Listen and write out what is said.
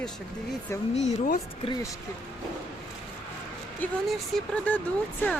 Кришок, дивіться, в мій рост кришки. І вони всі продадуться.